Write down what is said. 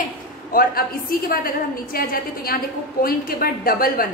और अब इसी के बाद अगर हम नीचे आ जाते तो यहाँ देखो पॉइंट के बाद 11।